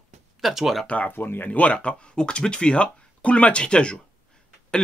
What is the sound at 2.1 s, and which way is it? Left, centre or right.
Speech, left.